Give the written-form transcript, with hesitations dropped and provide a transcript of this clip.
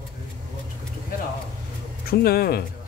그건 그쪽 해라. 좋네.